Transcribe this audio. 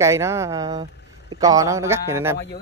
Cây nó cái co nó gắt vậy nè anh em.